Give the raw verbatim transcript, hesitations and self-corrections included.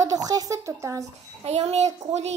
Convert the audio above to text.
דוחפת אותה, אז היום יקראו לי.